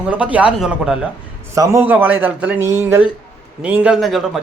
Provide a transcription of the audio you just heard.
உங்களை பற்றி யாரும் சொல்லக்கூடாதுல்ல. சமூக வலைதளத்தில் நீங்கள் தான் சொல்கிற.